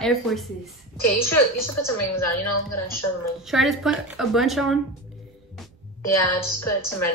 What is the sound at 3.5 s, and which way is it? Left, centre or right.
A woman's voice, centre.